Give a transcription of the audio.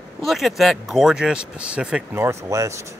Look at that gorgeous Pacific Northwest.